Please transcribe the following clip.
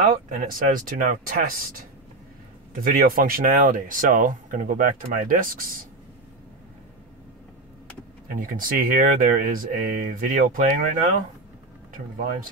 Out, and it says to now test the video functionality. So I'm going to go back to my discs, and you can see here there is a video playing right now. Turn the volume so